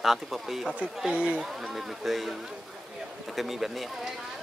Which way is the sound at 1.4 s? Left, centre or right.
Centre.